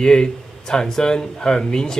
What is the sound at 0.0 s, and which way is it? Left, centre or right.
A man's voice, centre.